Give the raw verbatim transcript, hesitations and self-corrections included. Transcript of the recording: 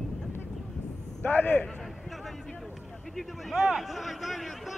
Далі! На!